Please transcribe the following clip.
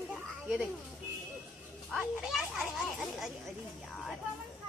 ये देख, अरे अरे अरे अरे अरे अरे यार।